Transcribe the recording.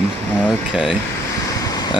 Okay.